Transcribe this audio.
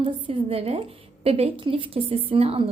Sizlere bebek lif kesesini anlatacağım.